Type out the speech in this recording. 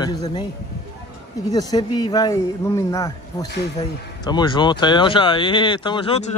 Deus, amém. E que Deus sempre vai iluminar vocês aí. Tamo junto aí, é o Jair. Tamo junto,